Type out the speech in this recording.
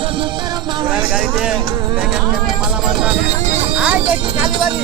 ঘোড়ার গাড়িতে দেখেন কেমন মালামাল টানে। আই দেখি কালীবাড়ি।